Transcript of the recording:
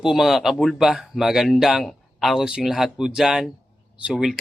Po mga kabulba, magandang araw sa inyong lahat po dyan. So welcome.